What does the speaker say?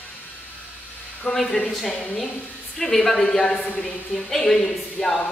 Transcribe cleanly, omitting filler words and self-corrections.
Come i tredicenni, scriveva dei diari segreti e io glieli spiavo.